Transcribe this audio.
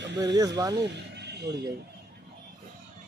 अब ब्रजेश बानी उड़ जाई।